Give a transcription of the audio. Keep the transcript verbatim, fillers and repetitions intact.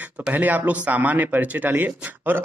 तो पहले आप लोग सामान्य परिचय डालिए और।